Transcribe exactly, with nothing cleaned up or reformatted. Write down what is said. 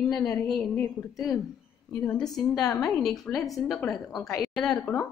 கிண்ணம் நிறைய எண்ணெயை கொடுத்து, இது வந்து சிந்தாமல் இன்னைக்கு ஃபுல்லாக இது சிந்தக்கூடாது, உன் கையில் தான் இருக்கணும்.